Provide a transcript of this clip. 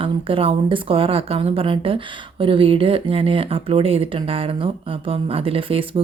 നമുക്ക് round square ആക്കാമെന്ന് പറഞ്ഞിട്ട് ഒരു വീഡിയോ ഞാൻ അപ്ലോഡ് ചെയ്തിട്ടുണ്ടായിരുന്നു. അപ്പം അതിൽ.